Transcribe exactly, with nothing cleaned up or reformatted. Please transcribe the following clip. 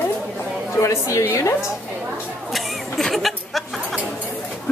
Do you want to see your unit?